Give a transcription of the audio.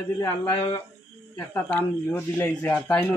দিলে আল্লায় একটা তান ইয়ো দিলাইছে, আর তাইনও।